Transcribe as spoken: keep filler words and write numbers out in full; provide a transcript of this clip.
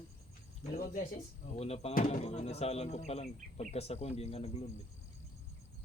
Dalawang beses? Una pa nga lang eh. Unang salang ko pa lang. Pagkasa ko, hindi nga nag-load eh.